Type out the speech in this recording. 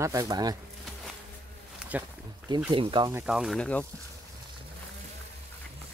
Hết rồi các bạn ơi. Chắc kiếm thêm con hai con gì nữa không.